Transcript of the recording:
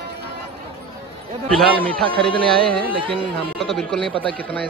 फिलहाल मीठा खरीदने आए हैं, लेकिन हमको तो बिल्कुल नहीं पता कितना।